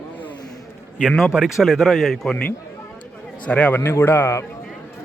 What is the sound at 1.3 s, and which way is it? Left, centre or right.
Speech, centre.